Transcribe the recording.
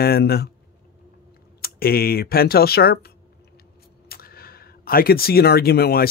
A Pentel Sharp. I could see an argument why